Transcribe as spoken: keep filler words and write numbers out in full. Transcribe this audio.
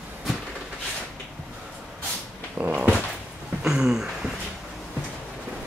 No.